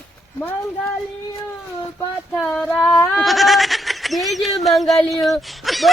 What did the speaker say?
મંગલિયું પથરાવો, બીજું મંગલિયું.